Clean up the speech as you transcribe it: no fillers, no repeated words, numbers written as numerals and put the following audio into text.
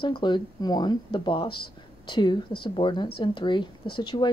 Include 1. The boss, 2. The subordinates, and 3. The situation.